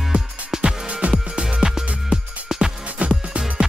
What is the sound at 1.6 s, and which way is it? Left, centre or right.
Music, centre.